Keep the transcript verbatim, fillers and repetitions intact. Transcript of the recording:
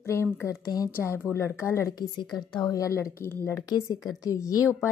प्रेम करते हैं, चाहे वो लड़का लड़की से करता हो या लड़की लड़के से करती हो। ये उपाय।